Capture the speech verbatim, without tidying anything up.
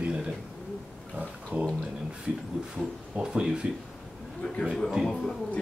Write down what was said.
Like that. Uh, comb and then feed good food. What food you feed? Very thin.